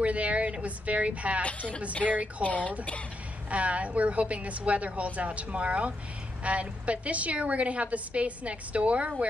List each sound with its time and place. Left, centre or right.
0.0 s a sound: right
2.0 s speech: centre
2.4 s speech: left
3.4 s a woman's voice: right